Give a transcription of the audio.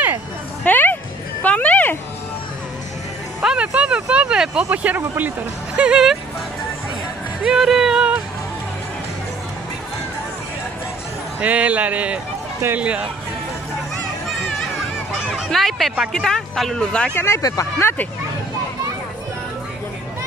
Πάμε! Πάμε, πάμε, πάμε! Πω, πω, χαίρομαι πολύ τώρα. Τι ωραία! Έλα ρε, τέλεια. Να η Πέπα, κοίτα, τα λουλουδάκια, να η Πέπα, να τη.